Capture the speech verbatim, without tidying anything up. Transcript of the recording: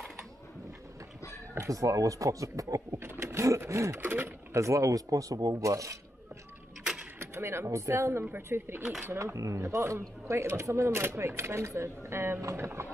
As little as possible. As little as possible, but I mean, I'm Okay. selling them for two, three each, you know. Mm. I bought them quite, but some of them are quite expensive. Um,